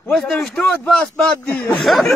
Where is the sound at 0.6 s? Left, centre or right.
Centre.